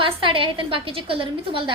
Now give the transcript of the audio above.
पाच साड्या आहेत आणि बाकीचे कलर मी तुम्हाला.